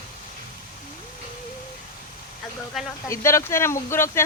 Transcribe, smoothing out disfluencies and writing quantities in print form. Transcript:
ఇద్దరు ఒకసారి, ముగ్గురు ఒకసారి.